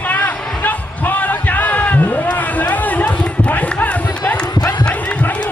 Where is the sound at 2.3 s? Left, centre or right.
Left.